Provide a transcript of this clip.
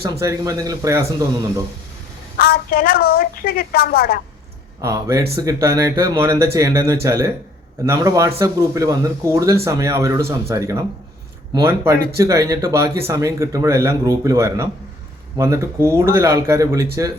സംസാരിക്കുമ്പോൾ എന്തെങ്കിലും പ്രയാസം തോന്നുന്നുണ്ടോ? ആ, ചില വേർഡ്സ് കിട്ടാൻ പാടാ. ആ, വേർഡ്സ് കിട്ടാനായിട്ട് മോൻ എന്താ ചെയ്യേണ്ടതെന്ന് വെച്ചാൽ, നമ്മുടെ വാട്സപ്പ് ഗ്രൂപ്പിൽ വന്ന് കൂടുതൽ സമയം അവരോട് സംസാരിക്കണം. മോൻ പഠിച്ചു കഴിഞ്ഞിട്ട് ബാക്കി സമയം കിട്ടുമ്പോഴെല്ലാം ഗ്രൂപ്പിൽ വരണം. വന്നിട്ട് കൂടുതൽ ആൾക്കാരെ വിളിച്ച്.